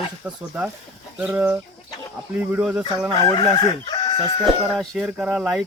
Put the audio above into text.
शकता स्वतः. तर आपली व्हिडिओ जर सगळ्यांना आवडली असेल, सबस्क्राईब करा, शेअर करा, लाईक.